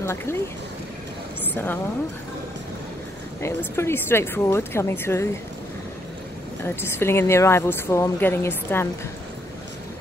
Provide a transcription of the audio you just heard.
Luckily. So it was pretty straightforward coming through, just filling in the arrivals form, getting your stamp.